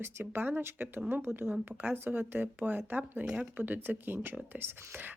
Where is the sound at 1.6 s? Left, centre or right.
Right.